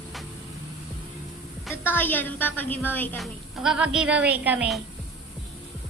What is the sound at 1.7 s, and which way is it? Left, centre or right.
A woman's voice, centre.